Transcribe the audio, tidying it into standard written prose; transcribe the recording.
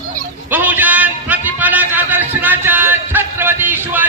बहुजन प्रतिपालक आदर्श राजा Chhatrapati Shivaji.